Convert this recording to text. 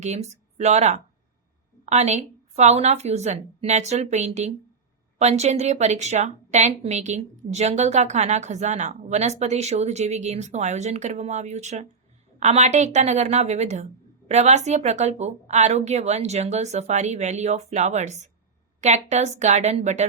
Games, flora અને fauna fusion, natural painting, પંચેન્દ્રિય પરીક્ષા, tent making, જંગલ કા ખાના ખજાના, વનસ્પતિ શોધ જેવી ગેમ્સનું આયોજન કરવામાં આવ્યું છે. આ માટે એકતાનગરના વિવિધ પ્રવાસીય પ્રકલ્પો આરોગ્ય વન, જંગલ safari, Valley of Flowers, Cactus Garden, butter.